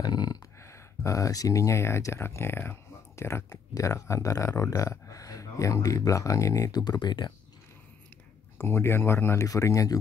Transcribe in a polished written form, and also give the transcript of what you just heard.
sininya ya, jaraknya ya, jarak antara roda yang di belakang ini itu berbeda. Kemudian warna liverynya juga.